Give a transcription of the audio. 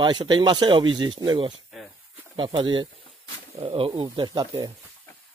Mas só tem em Maceió existe o negócio. É. Para fazer o teste da terra.